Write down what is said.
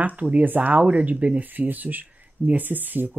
Natureza, aura de benefícios nesse ciclo.